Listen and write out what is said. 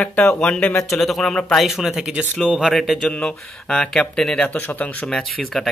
একটা one day match চলে তখন আমরা প্রায়ই শুনে থাকি যে স্লো ওভার রেটের জন্য ক্যাপ্টেনের এত শতাংশ ম্যাচ ফিজ কাটা।